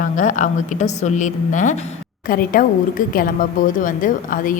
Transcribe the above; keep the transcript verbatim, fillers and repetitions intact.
அவங்கக்கிட்ட சொல்லியிருந்தேன். கரெக்டாக ஊருக்கு கிளம்பும் போது வந்து அதையும்.